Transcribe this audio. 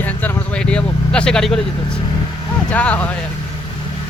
হ্যাঁ, আমরা সবাই হেঁটে যাবো, লাস্টে গাড়ি করে যেতে হচ্ছে। হ্যাঁ, যা হয় আর কি।